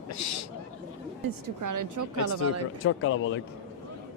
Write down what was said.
It's too crowded. Çok It's too kalabalık. Çok kalabalık.